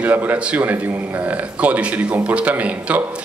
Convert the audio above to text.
L'elaborazione di un codice di comportamento.